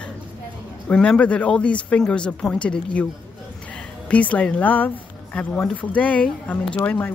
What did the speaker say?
Remember that all these fingers are pointed at you. Peace, light, and love. Have a wonderful day. I'm enjoying my